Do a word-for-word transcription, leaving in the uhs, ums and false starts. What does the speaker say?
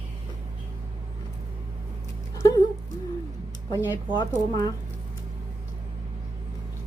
พ่อใหญ่พอโทรมา